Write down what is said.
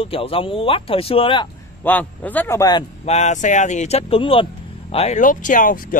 Kiểu dòng UH thời xưa đấy ạ. Vâng, nó rất là bền và xe thì chất cứng luôn. Đấy, lốp treo kiểu.